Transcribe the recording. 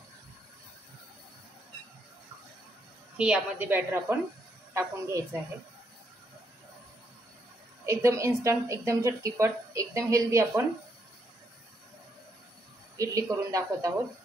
हे यामध्ये बॅटर आपण टाकून घ्यायचं आहे. एकदम इन्स्टंट, एकदम झटकीपट, एकदम हेल्दी आपण इडली करून दाखवत आहोत.